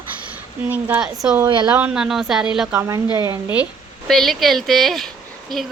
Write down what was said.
ఇంకా సో ఎలా ఉన్నానో శారీలో కామెంట్ చేయండి. పెళ్ళికి వెళ్తే.